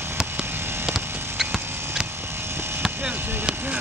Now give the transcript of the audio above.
Go, Jacob, go.